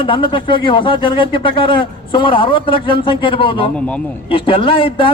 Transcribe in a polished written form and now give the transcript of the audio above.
ನನ್ನ ದೃಷ್ಟಿಯಾಗಿ ಹೊಸ ಜನಗಣತಿ ಪ್ರಕಾರ ಸುಮಾರು 60 ಲಕ್ಷ ಜನಸಂಖ್ಯೆ ಇರಬಹುದು. ಇಷ್ಟೆಲ್ಲ ಇದ್ದಾಗ.